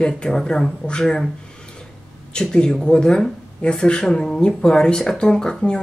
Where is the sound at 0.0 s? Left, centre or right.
Centre.